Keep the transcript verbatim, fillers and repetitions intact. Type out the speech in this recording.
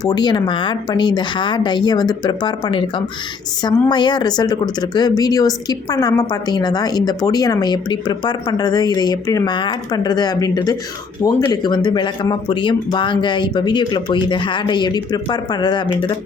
பொடியை நம்ம ஆட் பண்ணி இந்த ஹேர் டையை வந்து ப்ரிப்பேர் பண்ணியிருக்கோம். செம்மையாக ரிசல்ட் கொடுத்துருக்கு. வீடியோ ஸ்கிப் பண்ணாமல் பார்த்தீங்கன்னா தான் இந்த பொடியை நம்ம எப்படி ப்ரிப்பேர் பண்ணுறது, இதை எப்படி நம்ம ஆட் பண்ணுறது அப்படின்றது உங்களுக்கு வந்து விளக்கமாக புரியும். வாங்க இப்போ வீடியோக்குள்ளே போய் இந்த ஹேர் டை எப்படி ப்ரிப்பேர் பண்ணுறது அப்படின்றத.